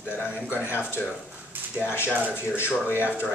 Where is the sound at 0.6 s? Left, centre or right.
Left.